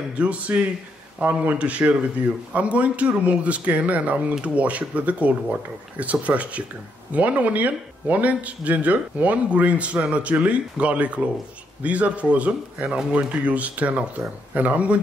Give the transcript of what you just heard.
And juicy, I'm going to share with you. I'm going to remove the skin and I'm going to wash it with the cold water. It's a fresh chicken. 1 onion, 1 inch ginger, 1 green serrano chili, garlic cloves. These are frozen and I'm going to use 10 of them. And I'm going